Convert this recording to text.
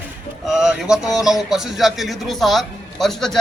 ಇವತ್ತು ನಾವು ಪರಿಶಿಷ್ಟ ಜಾತಿಯಲ್ಲಿ ಇದ್ರೂ ಸಹ ಪರಿಶಿಷ್ಟ.